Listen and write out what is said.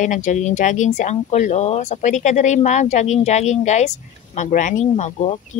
Nag-jogging-jogging si Uncle oh. So pwede ka diri mag-jogging-jogging guys, mag-running, mag-walking.